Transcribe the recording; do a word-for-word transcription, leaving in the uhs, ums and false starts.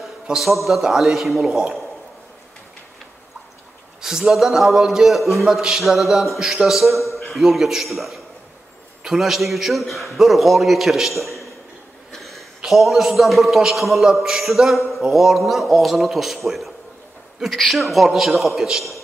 Fasaddat alayhimul g'or. Sizlardan avvalgi ummat kishilaridan uchtasi yo'lga tushdilar. Tunashlik uchun bir g'orga kirishdi. Tog'ning ustidan bir tosh qimirlab tushdida, g'orni og'zini to'sib qo'ydi. Uch kishi g'orning ichida qolib ketishdi.